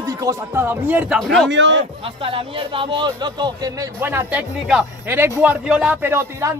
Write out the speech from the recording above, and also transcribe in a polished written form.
Hasta la mierda, bro. Cambio. Hasta la mierda vos, loco, que buena técnica. Eres Guardiola, pero tirando.